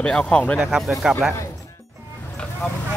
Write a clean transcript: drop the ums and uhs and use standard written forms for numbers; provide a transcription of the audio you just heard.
ไปเอาของด้วยนะครับเดี๋ยวกลับแล้ว